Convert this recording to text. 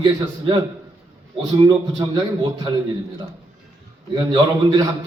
계셨으면 오승록 구청장이 못하는 일입니다. 이건 여러분들이 함께.